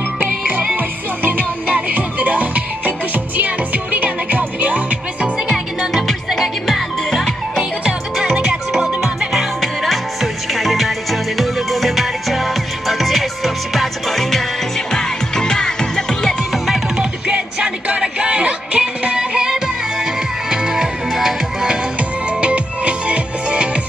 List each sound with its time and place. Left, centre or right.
0.7 s music: right
5.5 s music: centre
7.8 s music: centre
16.5 s music: centre
17.0 s music: centre
22.4 s music: right